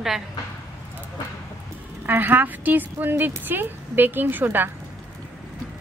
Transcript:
আর half টি spoon দিচ্ছি baking soda.